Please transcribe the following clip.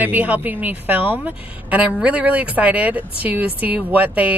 To be helping me film, and I'm really, really excited to see what they